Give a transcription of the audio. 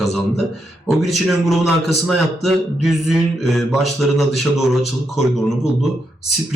Kazandı. O gün için ön grubun arkasına yattı. Düzlüğün başlarına dışa doğru açılıp koridorunu buldu.